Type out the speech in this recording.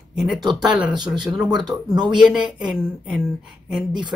Viene total la resurrección de los muertos, no viene en diferencia.